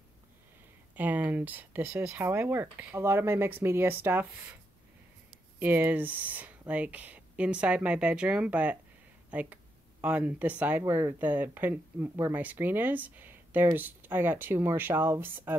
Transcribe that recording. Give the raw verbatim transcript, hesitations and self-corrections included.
And this is how I work. A lot of my mixed media stuff is like inside my bedroom, but like on the side where the print, where my screen is, there's, I got two more shelves of